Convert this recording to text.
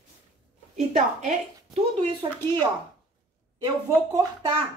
Então, é tudo isso aqui, ó, eu vou cortar.